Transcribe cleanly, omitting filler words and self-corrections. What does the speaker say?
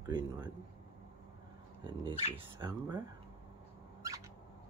Green one. And this is amber.